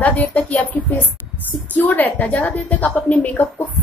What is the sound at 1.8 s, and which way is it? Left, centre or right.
A woman's voice, left.